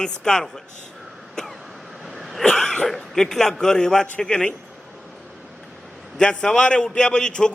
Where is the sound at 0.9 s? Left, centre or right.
Centre.